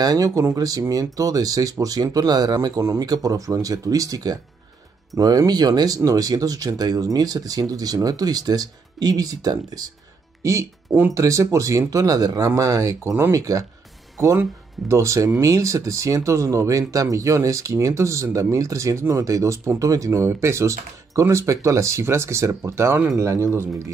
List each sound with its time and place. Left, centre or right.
0.0 s speech: right
11.1 s speech: right
14.2 s speech: right